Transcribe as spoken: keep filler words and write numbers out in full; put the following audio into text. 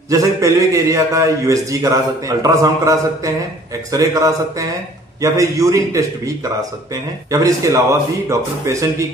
जैसे pelvic area का USG करा सकते हैं, अल्ट्रासाउंड करा सकते हैं, एक्सरे करा सकते हैं, या फिर यूरिन टेस्ट भी करा सकते हैं, या फिर इसके अलावा भी डॉक्टर पेशेंट की।